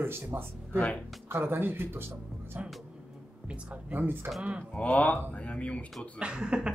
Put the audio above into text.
用意してますので、体にフィットしたものがちゃんと見つかるね。見つかると思います。ああ、悩みも一つ。